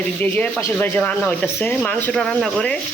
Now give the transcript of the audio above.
এদিক দিয়ে গিয়ে পাশের বাড়িতে রান্না হইতেছে, মাংসটা রান্না করে।